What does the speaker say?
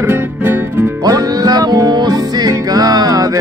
Con la música de